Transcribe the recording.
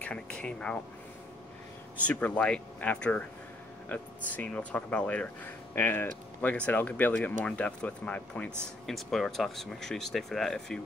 Kind of came out super light after a scene we'll talk about later. And like I said, I'll be able to get more in depth with my points in spoiler talk, so make sure you stay for that if you